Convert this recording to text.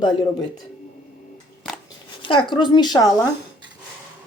Далі робити. Так, розмішала.